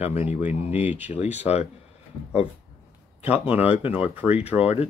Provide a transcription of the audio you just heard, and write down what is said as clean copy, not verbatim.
Come anywhere near chilli, so I've cut one open. I pre-tried it.